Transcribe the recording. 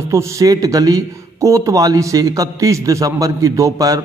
तो सेठ गली कोतवाली से 31 दिसंबर की दोपहर।